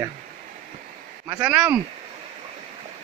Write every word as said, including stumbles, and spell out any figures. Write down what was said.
Mas Anam.